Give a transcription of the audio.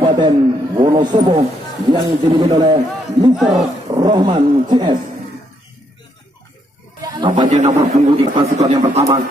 Kabupaten Wonosobo yang dipimpin oleh Mr. Rohman CS. Nampaknya nomor punggung pasukan yang pertama.